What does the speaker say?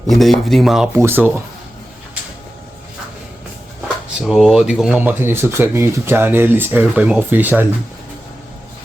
In the evening, mga kapuso. So, di ko nga masin subscribe yung YouTube channel is Aaron Paimo Official.